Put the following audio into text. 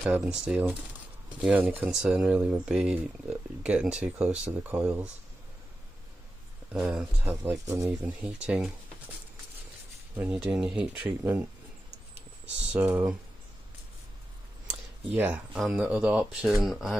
Carbon steel. The only concern really would be getting too close to the coils, to have like uneven heating when you're doing your heat treatment. So yeah, and the other option I